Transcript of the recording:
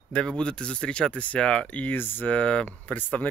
Де ви будете зустрічатися із представниками.